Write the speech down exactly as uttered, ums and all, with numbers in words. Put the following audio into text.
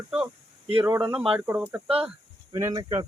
ಈ ರೋಡನ್ನು ಮಾಡಿಕೊಡ್ಬೇಕಂತ ವಿನಯನ ಕೇಳ್ಕೊ.